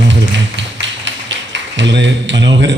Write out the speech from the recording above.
മനോഹരമായി, വളരെ മനോഹര.